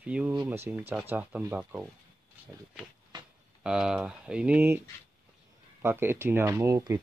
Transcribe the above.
Review mesin cacah tembakau gitu. Ini pakai dinamo.